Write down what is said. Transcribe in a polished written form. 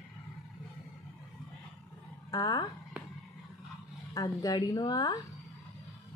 આ આગગાડીનો આ.